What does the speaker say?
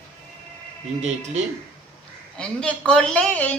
இங்கே இட்லி. இஞ்சி கொல்லி.